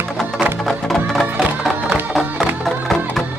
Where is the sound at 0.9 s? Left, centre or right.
Centre.